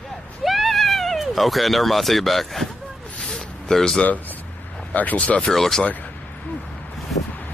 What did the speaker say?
Yay! Okay, never mind. Take it back. There's the actual stuff here, it looks like.